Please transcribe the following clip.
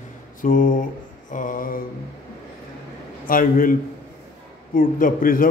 So I will put the prism.